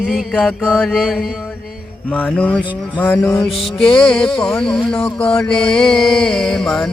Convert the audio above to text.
জীবিকা করে, মানুষ মানুষকে পণ্য করে।